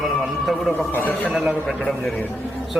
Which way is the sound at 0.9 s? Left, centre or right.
Left.